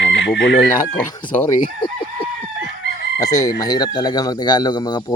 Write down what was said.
Nabubulol na ako, sorry. Kasi mahirap talaga magtagalog ang mga.